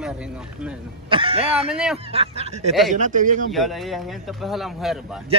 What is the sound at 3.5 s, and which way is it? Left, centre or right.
Speech, centre.